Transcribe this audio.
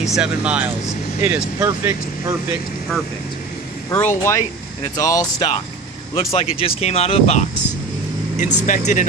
Miles. It is perfect, perfect, perfect. Pearl white, and it's all stock. Looks like it just came out of the box. Inspected and